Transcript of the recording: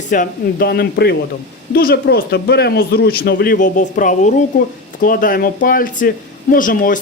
Даним приладом. Дуже просто: беремо зручно в ліву або в праву руку, вкладаємо пальці, можемо ось.